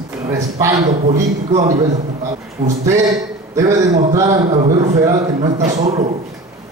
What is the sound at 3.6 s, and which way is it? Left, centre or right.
Speech, centre.